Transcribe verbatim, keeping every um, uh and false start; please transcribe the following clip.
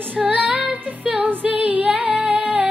Let the feels, yeah.